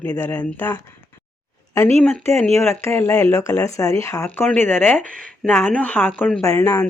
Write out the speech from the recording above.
ಇದ್ದಾರೆ ಅಂತ. ಅನಿ ಮತ್ತು ಅನಿಯವ್ರ ಅಕ್ಕ ಎಲ್ಲ ಯೆಲ್ಲೋ ಕಲರ್ ಸ್ಯಾರಿ ಹಾಕ್ಕೊಂಡಿದ್ದಾರೆ. ನಾನು ಹಾಕ್ಕೊಂಡು ಬರೋಣ.